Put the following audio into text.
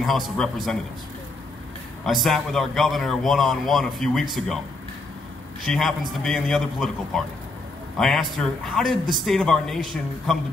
House of Representatives. I sat with our governor one-on-one a few weeks ago. She happens to be in the other political party. I asked her, how did the state of our nation come to